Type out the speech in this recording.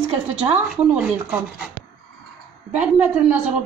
نسكرفجها ونولي لكم. بعد ما درنا.